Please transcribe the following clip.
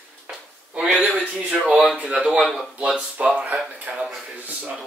I'm going to get my t-shirt on because I don't want blood spatter hitting the camera because I don't.